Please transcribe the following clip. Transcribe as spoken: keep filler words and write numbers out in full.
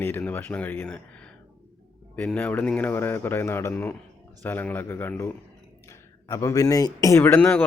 ഇരുന്ന് ഭക്ഷണം കഴിക്കുന്നത്. പിന്നെ അവിടെ നിന്ന് ഇങ്ങനെ കുറേ കുറേ നടന്നു, സ്ഥലങ്ങളൊക്കെ കണ്ടു. അപ്പം പിന്നെ ഇവിടുന്ന്.